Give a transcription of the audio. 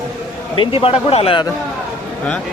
बेंतीपाडा कुठं आला दादा?